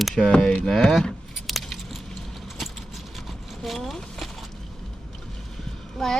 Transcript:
Şöyle.